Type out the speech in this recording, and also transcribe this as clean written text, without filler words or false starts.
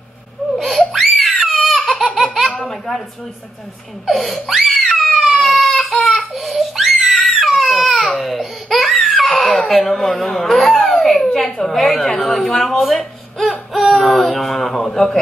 Oh my God, it's really stuck to her skin. It's okay. Okay, no more, no more, no more. Okay, gentle, very gentle. Do you want to hold it? No, you don't want to hold it. Okay.